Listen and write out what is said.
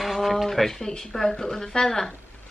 Oh, do you think she broke up with a fella?